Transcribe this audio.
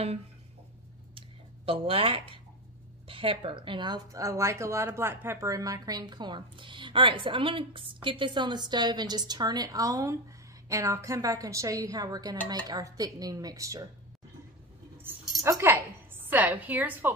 Black pepper, and I like a lot of black pepper in my creamed corn. All right, so I'm gonna get this on the stove and just turn it on, and I'll come back and show you how we're gonna make our thickening mixture. Okay, so here's what